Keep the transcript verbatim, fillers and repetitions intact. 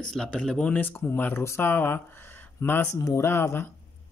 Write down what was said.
La Perlebón es como más rosada, más morada.